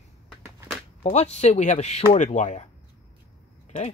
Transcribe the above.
But let's say we have a shorted wire. Okay,